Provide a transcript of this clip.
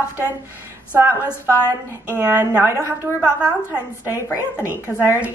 Often. So that was fun, and now I don't have to worry about Valentine's Day for Anthony because I already